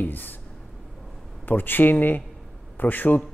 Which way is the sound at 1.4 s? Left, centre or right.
Left.